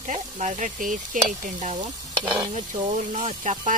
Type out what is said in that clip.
വളരെ ടേസ്റ്റി ആയിട്ടുണ്ടാവും. ഇത് നിങ്ങൾ ചോറിനോ ചപ്പാത്തി.